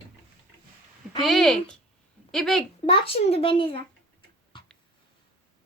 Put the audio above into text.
İpek. İpek. Bak şimdi ben izle.